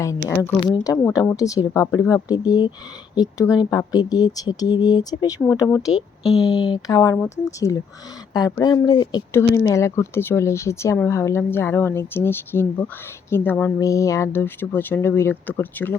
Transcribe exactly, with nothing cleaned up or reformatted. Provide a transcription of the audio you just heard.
আর ঘুগনিটা মোটামুটি ছিল, পাপড়ি ফাপড়ি দিয়ে একটুখানি পাপড়ি দিয়ে ছিটিয়ে দিয়েছে, বেশ মোটামুটি খাওয়ার মতন ছিল। তারপরে আমরা একটুখানি মেলা ঘুরতে চলে এসেছি। আমরা ভাবলাম যে আরও অনেক জিনিস কিনবো, কিন্তু আমার মেয়ে আর দুষ্টু প্রচণ্ড বিরক্ত করছিলো।